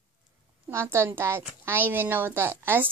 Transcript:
Not done that. I even know what that. I.